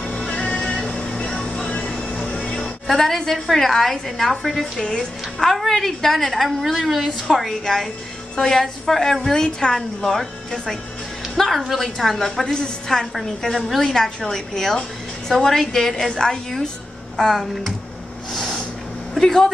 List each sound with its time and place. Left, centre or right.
0.3 s music: centre
2.0 s vehicle: centre
2.9 s a woman's voice: centre
9.8 s a woman's voice: centre
18.3 s snort: centre
19.1 s speech: centre